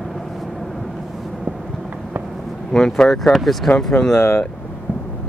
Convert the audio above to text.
When firecrackers come from the